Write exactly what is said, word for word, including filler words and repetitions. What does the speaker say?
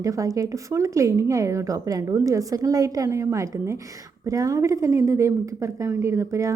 അതിന്റെ ഭാഗ്യമായിട്ട് full cleaning ആയിരുന്നു കേട്ടോ. അപ്പോൾ രണ്ട് മൂന്ന് ദിവസങ്ങളിലായിട്ടാണ് ഞാൻ മാറ്റുന്നത്. അപ്പോൾ രാവിലെ തന്നെ ഇന്ന് ഇതേ മുക്കി പറക്കാൻ വേണ്ടിയിരുന്നു. അപ്പോൾ.